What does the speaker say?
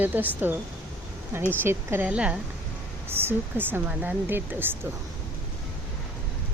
असतो आणि शेतकऱ्याला सुख समाधान देत असतो.